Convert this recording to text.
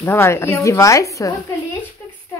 Давай, раздевайся. Вот колечко, кстати.